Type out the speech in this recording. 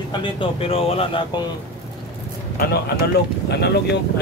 Dito pero wala na akong ano, analog yung.